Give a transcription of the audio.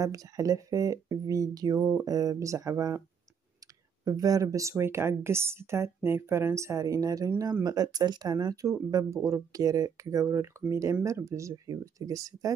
ኣብ ዝሓለፈ ቪድዮ ብዛዕባ verbs ወይ ከዓ ግስታት ናይ ፈረንሳ ርኢና ዘለና። መቐፀልታ ናቱ በብቁሩብ ገይረ ክገብረልኩም ኢለ እምበር ብዙሕ እዩ እቲ ግስታት።